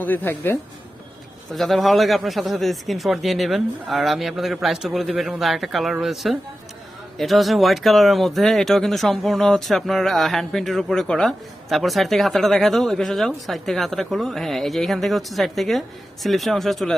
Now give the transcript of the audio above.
মধ্যেই থাকবে। তো যাদের ভালো লাগে আপনার সাথে সাথে স্ক্রিনশট দিয়ে নেবেন। আর আমি আপনাদেরকে প্রাইসটা বলে দেবো। এটার মধ্যে আরেকটা কালার রয়েছে, এটা হচ্ছে হোয়াইট কালারের মধ্যে। এটাও কিন্তু সম্পূর্ণ হচ্ছে আপনার হ্যান্ড প্রিন্টের উপরে করা। তারপর সাইড থেকে হাতাটা দেখা দাও, ওই পাশে যাও, সাইড থেকে হাতাটা খোলো। হ্যাঁ, এই যে এখান থেকে হচ্ছে সাইড থেকে স্লিভসের অংশ চলে।